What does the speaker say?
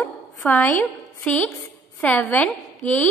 5, 6, 7, 8.